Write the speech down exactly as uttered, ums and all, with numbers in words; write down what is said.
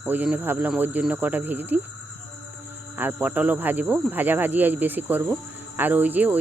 ওই জন্য ভাবলাম ওর জন্য কটা ভেজে দিই। আর পটলও ভাজবো, ভাজা ভাজি আজ বেশি করব। আর ওই যে ওই।